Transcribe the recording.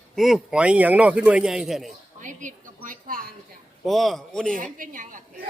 หอยอหย่างนอกขึ้นหน่วยใหญ่แท้นี่ หอยบิดกับหอยคลางจ้ะ โอ้โอ้นี่ แขนเป็นหยังล่ะแขน